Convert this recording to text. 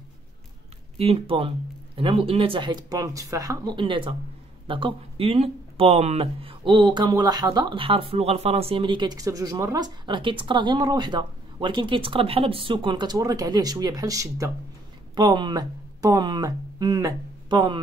Une pomme، هنا مؤنثة حيت pomme تفاحة مؤنثة، d'accord؟ Une pomme. وكملاحظه، الحرف في اللغة الفرنسية ملي كيتكتب جوج مرات راه كيتقرا غير مرة واحدة، ولكن كيتقرا بحال بالسكون، كتورك عليه شوية بحال الشدة. Pomme، pomme، m، pomme.